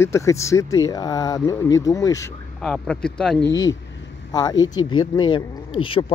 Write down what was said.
Ты-то хоть сытый, а не думаешь о пропитании, а эти бедные еще.